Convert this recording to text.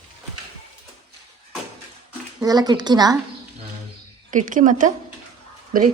ಇದೆಲ್ಲ ಕಿಟಕಿನಾ? ಕಿಟಕಿ ಮತ್ತು ಬರೀ.